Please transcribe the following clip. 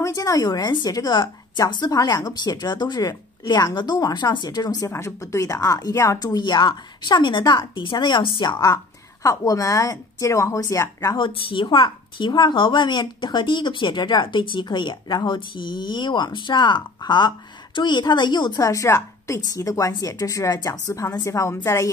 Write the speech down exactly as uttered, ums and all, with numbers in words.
会见到有人写这个绞丝旁两个撇折都是两个都往上写，这种写法是不对的啊，一定要注意啊，上面的大，底下的要小啊。好，我们接着往后写，然后提画，提画和外面和第一个撇折这儿对齐可以，然后提往上，好，注意它的右侧是对齐的关系，这是绞丝旁的写法。我们再来。